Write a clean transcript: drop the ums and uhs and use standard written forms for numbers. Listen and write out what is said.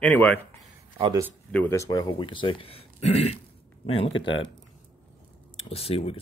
Anyway, I'll just do it this way. I hope we can see. Man, look at that. Let's see if we can.